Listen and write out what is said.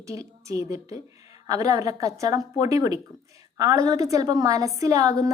ചെയ്തിട്ട് അവരവരുടെ കച്ചവടം പൊടി പിടിക്കും. ആളുകൾക്ക് ചിലപ്പോൾ മനസ്സിലാകുന്ന.